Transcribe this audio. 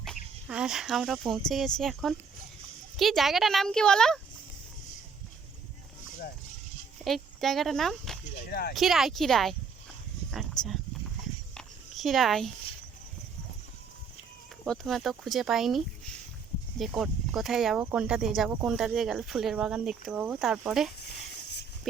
আর আমরা পৌঁছে গেছি এখন। কি জায়গাটার নাম কি বলো? এই জায়গাটার নাম খিরাই। খিরাই, আচ্ছা খিরাই। প্রথমে তো খুঁজে পাইনি যে কোথায় যাব, কোনটা দিয়ে যাব, কোনটা দিয়ে গেলে ফুলের বাগান দেখতে পাবো। তারপরে।